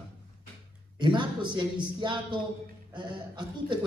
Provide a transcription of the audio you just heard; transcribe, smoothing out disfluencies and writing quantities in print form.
E Marco si è mischiato a tutte quelle